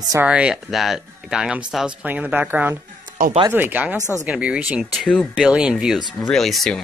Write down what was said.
Sorry that Gangnam Style is playing in the background. Oh, by the way, Gangnam Style is going to be reaching 2 billion views really soon.